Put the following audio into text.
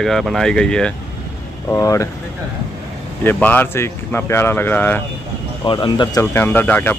जगह बनाई गई है और ये बाहर से ही कितना प्यारा लग रहा है। और अंदर चलते हैं, अंदर जाके।